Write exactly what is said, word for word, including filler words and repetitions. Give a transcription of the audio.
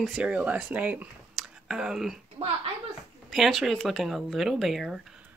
Cereal last night. Um, Well, I was pantry is looking a little bare.